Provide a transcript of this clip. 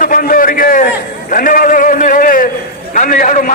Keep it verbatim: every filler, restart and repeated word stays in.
ಬಂದವರಿಗೆ ಧನ್ಯವಾದಗಳನ್ನು ಹೇಳಿ ನನ್ನ ಎರಡು.